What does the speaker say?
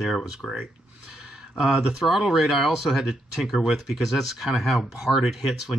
There, it was great. The throttle rate I also had to tinker with because that's kind of how hard it hits when